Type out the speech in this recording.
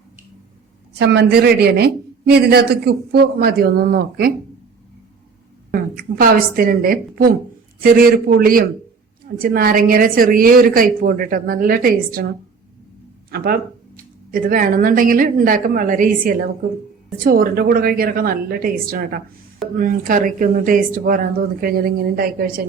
ചമ്മന്തി റെഡിയാണ്. ഇനി ഇതിന്റെ അകത്തേക്ക് ഉപ്പ് മതിയൊന്ന് നോക്ക്. ഉപ്പ് ആവശ്യത്തിനുണ്ട്. ഉപ്പും ചെറിയൊരു പുളിയും നാരങ്ങയുടെ ചെറിയൊരു കയ്പും ഉണ്ട് കേട്ടോ. നല്ല ടേസ്റ്റാണ്. അപ്പം ഇത് വേണമെന്നുണ്ടെങ്കിൽ ഉണ്ടാക്കാൻ വളരെ ഈസിയല്ല. നമുക്ക് ചോറിന്റെ കൂടെ കഴിക്കാനൊക്കെ നല്ല ടേസ്റ്റാണ് കേട്ടോ. കറിക്കൊന്നും ടേസ്റ്റ് പോരാൻ തോന്നിക്കഴിഞ്ഞാൽ ഇങ്ങനെ ഉണ്ടാക്കി കഴിച്ചാൽ.